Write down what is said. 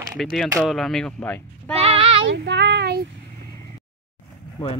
Digan todos los amigos, bye. Bye. Bye. Bueno.